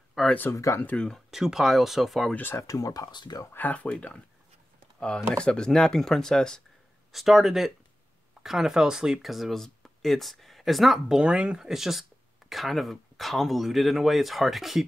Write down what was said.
All right, so we've gotten through two piles so far. We just have two more piles to go. Halfway done. Next up is Napping Princess. Started it, kind of fell asleep because it's not boring. It's just kind of convoluted in a way. It's hard to keep